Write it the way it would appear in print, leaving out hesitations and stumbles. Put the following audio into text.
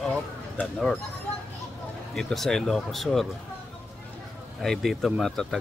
Of the North. Dito sa Ilocos Sur ay dito matatagpuan.